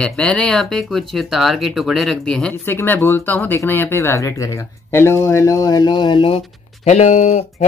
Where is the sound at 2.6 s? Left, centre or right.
Left.